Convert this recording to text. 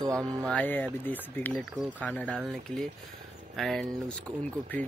तो हम आए हैं अभी देसी पिगलेट को खाना डालने के लिए एंड उसको उनको फीड।